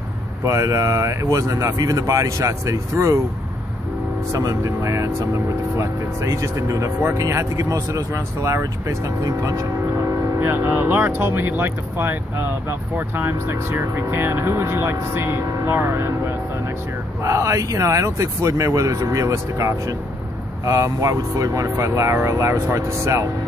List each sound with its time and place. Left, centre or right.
0.5 s speech: right
4.3 s speech: right
10.4 s speech: right